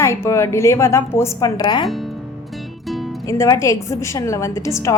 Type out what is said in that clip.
நான் இப்போ டிலேவாக தான் போஸ்ட் பண்ணுறேன். இந்த வாட்டி எக்ஸிபிஷனில் வந்துட்டு ஸ்டால்.